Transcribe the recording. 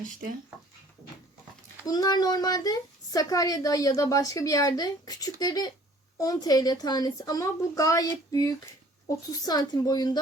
İşte. Bunlar normalde Sakarya'da ya da başka bir yerde küçükleri 10 TL tanesi ama bu gayet büyük. 30 santim boyunda.